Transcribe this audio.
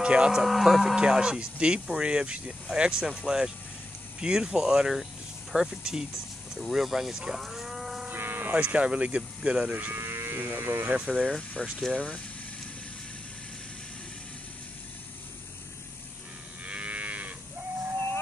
Cow. It's a perfect cow. She's deep rib. She's excellent flesh, beautiful udder, just perfect teats. It's a real Brangus cow. Always got a really good udders. You know, little heifer there, first calver.